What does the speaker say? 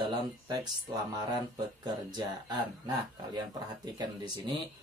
Dalam teks lamaran pekerjaan. Nah, kalian perhatikan di sini.